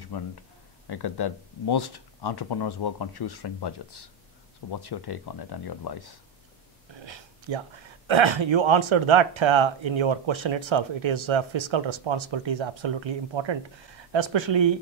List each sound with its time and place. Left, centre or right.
0.1 s speech: left
7.1 s a sound: right
8.1 s speech: right